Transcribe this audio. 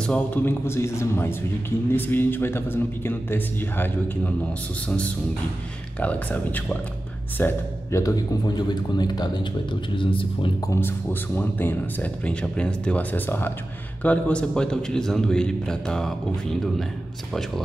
Pessoal, tudo bem com vocês? Fazendo mais vídeo aqui. Nesse vídeo a gente vai estar fazendo um pequeno teste de rádio aqui no nosso Samsung Galaxy A24, certo? Já tô aqui com o fone de ouvido conectado, a gente vai estar utilizando esse fone como se fosse uma antena, certo? Pra gente apenas ter o acesso à rádio. Claro que você pode estar utilizando ele para estar ouvindo, né? Você pode colocar